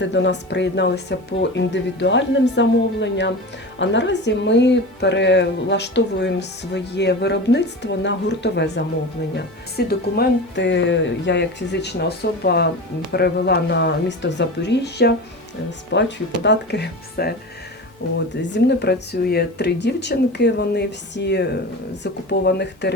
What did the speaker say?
До нас приєдналися по індивідуальним замовленням, а наразі ми перелаштовуємо своє виробництво на гуртове замовлення. Всі документи я як фізична особа перевела на місто Запоріжжя, сплачую податки, все. От. Зі мною працює три дівчинки, вони всі з окупованих територій.